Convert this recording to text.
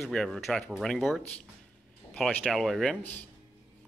We have retractable running boards, polished alloy rims.